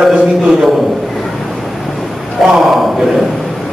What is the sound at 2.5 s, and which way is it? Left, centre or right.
Speech, centre.